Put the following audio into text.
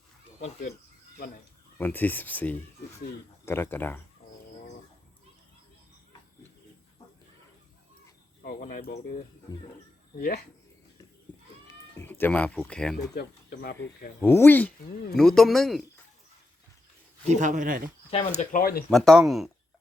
วันเกิดวันไหน วันที่ 14 14 กรกฎาคม อ๋อออกวันไหนบอกด้วยเย้ จะมาผูกแขน เดี๋ยวจะมาผูกแขน หุยหนูต้มนึ่ง พี่พับให้หน่อยดิ ใช่มันจะคล้อยนี่ มันต้อง